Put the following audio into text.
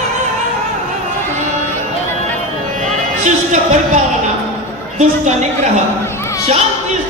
ಶಿಷ್ಟ ಪರಿಪಾಲನ, ದುಷ್ಟ ನಿಗ್ರಹ, ಶಾಂತಿ.